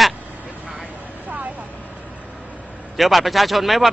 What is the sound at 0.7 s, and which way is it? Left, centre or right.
Vehicle, right.